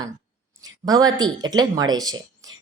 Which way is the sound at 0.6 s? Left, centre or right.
Centre.